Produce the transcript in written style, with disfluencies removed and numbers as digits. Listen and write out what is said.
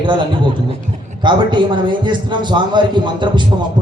అన్నీ పోతున్నాయి. కాబట్టి మనం ఏం చేస్తున్నాం, స్వామివారికి మంత్రపుష్పం.